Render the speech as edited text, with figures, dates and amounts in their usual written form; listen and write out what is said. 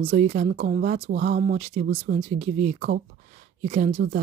So you can convert to how much tablespoons will give you a cup. You can do that.